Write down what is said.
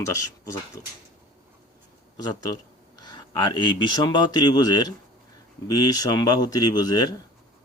50, 75, 75। আর এই বিষমবাহু ত্রিভুজের।